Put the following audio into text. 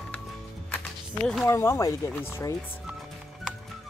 There's more than one way to get these treats.